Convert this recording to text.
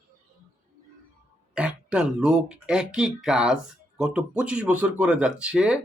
একটা লোক একই কাজ গত 25 বছর করে যাচ্ছে।